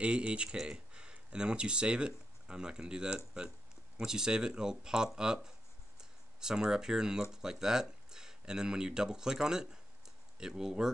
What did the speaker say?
AHK. And then once you save it, I'm not going to do that, but once you save it, it'll pop up somewhere up here and look like that. And then when you double click on it, it will work.